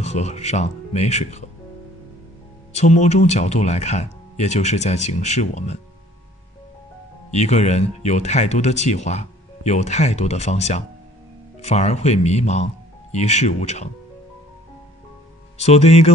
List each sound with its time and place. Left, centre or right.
0.0 s speech: left
2.7 s speech: left
7.2 s speech: left
15.5 s speech: left